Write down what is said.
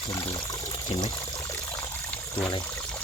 ชมดูเห็นไหม ตัวอะไร